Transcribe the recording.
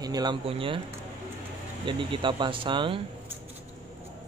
Ini lampunya. Jadi kita pasang.